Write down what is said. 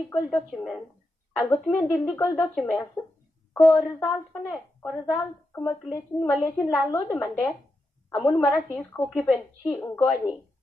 Legal documents. Angot imendi legal documents, ko result ko ne? Ko result ko makilechin, malechin landlord mande amun mara siis ko kipen chi eng konyi.